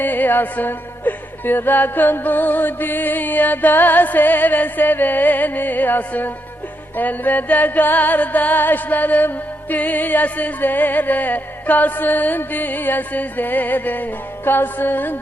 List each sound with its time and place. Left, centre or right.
0.0 s music: left